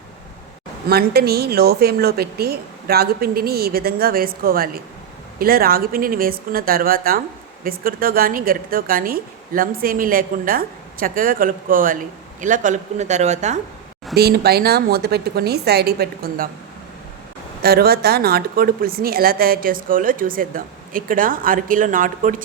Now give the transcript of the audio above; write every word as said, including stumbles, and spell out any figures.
మంటని లో ఫ్లేమ్లో పెట్టి రాగిపిండిని ఈ విధంగా వేసుకోవాలి. ఇలా రాగిపిండిని వేసుకున్న తర్వాత విస్కర్తో కానీ గరిటతో కానీ లమ్స్ ఏమీ లేకుండా చక్కగా కలుపుకోవాలి. ఇలా కలుపుకున్న తర్వాత దీనిపైన మూత పెట్టుకుని సైడ్కి పెట్టుకుందాం. తర్వాత నాటుకోడి పులుసుని ఎలా తయారు చేసుకోవాలో చూసేద్దాం. ఇక్కడ అరకిలో నాటుకోడి.